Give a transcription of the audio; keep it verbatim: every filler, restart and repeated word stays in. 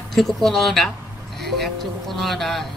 এক থেকে পনেরোটা, এক থেকে পনেরোটা।